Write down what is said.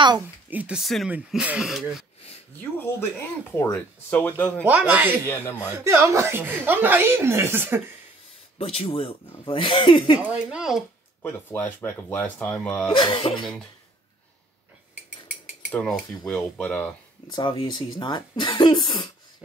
Eat the cinnamon. You hold it and pour it so it doesn't. Why am I? Yeah, never mind. Yeah, I'm like, I'm not eating this. But you will. No, but Not right now. Play the flashback of last time I cinnamon. Don't know if you will, but It's obvious he's not.